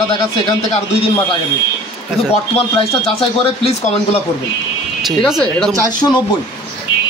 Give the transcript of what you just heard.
দেখাচ্ছে এখান থেকে আর 2-3 মাস আগে, কিন্তু বর্তমান প্রাইসটা যাচাই করে প্লিজ কমেন্টগুলো করবেন, ঠিক আছে? এটা 490।